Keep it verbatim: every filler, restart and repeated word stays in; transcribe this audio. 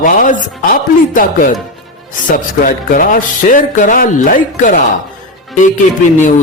आवाज आपली ताकद. सबस्क्राईब करा, शेअर करा, लाईक करा. AKP news.